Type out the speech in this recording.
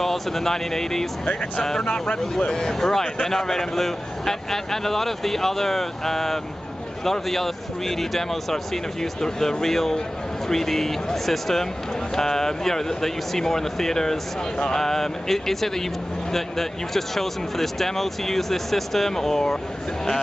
Jaws in the 1980s. Except they're not red and blue. Right, they're not red and blue. And a lot of the other 3D demos that I've seen have used the real 3D system, you know, that you see more in the theaters. Is it that you've just chosen for this demo to use this system, or?